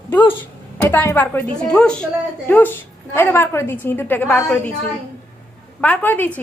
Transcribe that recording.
ঢুস, এই তো আমি বার করে দিয়েছি, ঢুস ঢুস, এই তো বার করে দিয়েছি, ইঁদুরটাকে বার করে দিয়েছি, বার করে দিয়েছি।